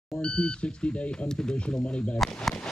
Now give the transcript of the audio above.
Warranty, 60-day unconditional money back.